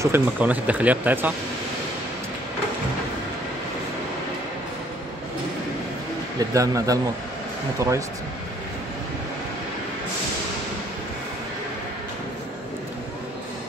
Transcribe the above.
شوف المكونات الداخلية بتاعتها. اللي ده ال motorized.